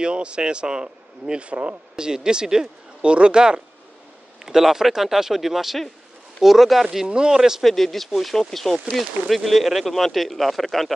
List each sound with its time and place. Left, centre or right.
0.0 s speech: right
1.5 s speech: right
2.0 s speech: centre
4.5 s speech: centre
7.1 s speech: right
7.6 s speech: centre